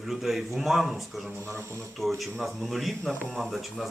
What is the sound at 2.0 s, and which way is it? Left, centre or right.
Speech, centre.